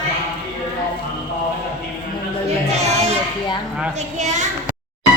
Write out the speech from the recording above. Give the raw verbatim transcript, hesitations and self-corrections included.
หนึ่งเดือนเฮียเกียง เจ๊เคียง